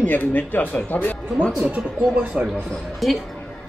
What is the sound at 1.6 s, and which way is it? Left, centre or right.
Speech, right.